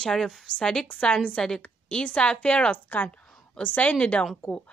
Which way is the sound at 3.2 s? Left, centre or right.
Centre.